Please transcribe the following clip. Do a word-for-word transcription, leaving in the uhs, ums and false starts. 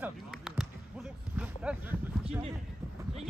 Şimdi.